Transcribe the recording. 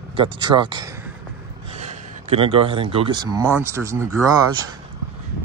Got the truck. Gonna go ahead and go get some monsters in the garage.